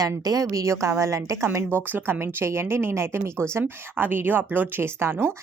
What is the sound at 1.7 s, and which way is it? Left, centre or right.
Speech, right.